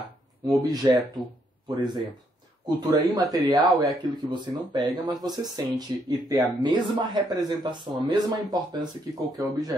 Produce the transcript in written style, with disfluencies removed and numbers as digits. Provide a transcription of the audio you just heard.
Um objeto, por exemplo. Cultura imaterial é aquilo que você não pega, mas você sente e tem a mesma representação, a mesma importância que qualquer objeto.